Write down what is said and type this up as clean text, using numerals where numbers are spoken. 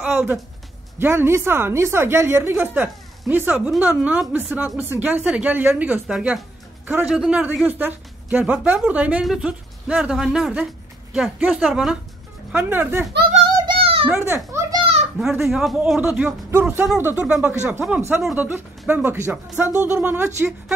Aldı. Gel Nisa, Nisa gel yerini göster. Nisa bunlar ne yapmışsın atmışsın? Gelsene gel yerini göster gel. Kara cadı nerede göster. Gel bak ben buradayım, elini tut. Nerede hani nerede? Gel göster bana. Hani nerede? Baba orada. Nerede? Orada. Nerede ya bu orada diyor. Dur sen orada dur ben bakacağım tamam mı? Sen orada dur ben bakacağım. Sen dondurmanı aç ye.